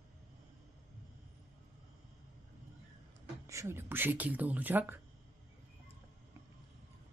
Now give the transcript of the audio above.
Şöyle bu şekilde olacak.